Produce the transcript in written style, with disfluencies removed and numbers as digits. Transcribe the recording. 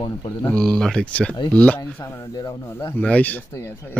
आउनु पर्दैन। ल ठिक छ। है, चाहिने सामानहरू लिएर आउनु होला। नाइस। जस्तै यहाँ छ।